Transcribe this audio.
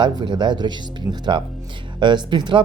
Так виглядає, до речі, Спрінгтрап. Спрінгтрап.